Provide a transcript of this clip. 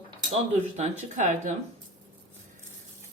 Dondurucudan çıkardım.